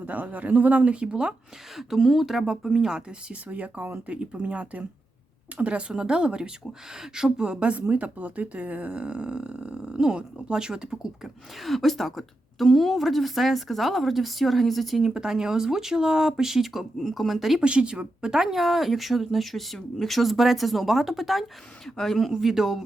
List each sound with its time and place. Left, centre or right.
0.0 s speech: right
1.7 s a woman's voice: centre
3.5 s a woman's voice: right
11.6 s a woman's voice: centre
17.6 s a woman's voice: right
18.4 s a woman's voice: centre
22.3 s a woman's voice: centre